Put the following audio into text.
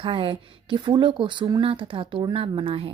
है कि फूलों को सूंघना तथा तोड़ना मना है।